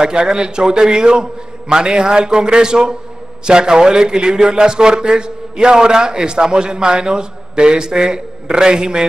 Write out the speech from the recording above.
Que hagan el show debido, maneja el Congreso, se acabó el equilibrio en las Cortes y ahora estamos en manos de este régimen.